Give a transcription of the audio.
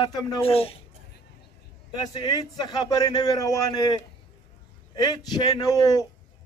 هم نه وو، داسې هېڅ خبرې نه وې روانې، هېڅ شی نه وو.